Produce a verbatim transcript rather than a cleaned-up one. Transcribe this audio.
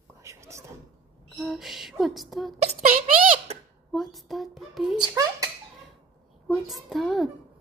Gosh, what's that? Gosh, what's that? What's that, baby? What's that?